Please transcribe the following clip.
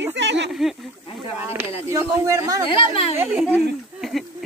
Yo con un hermano. Era mami.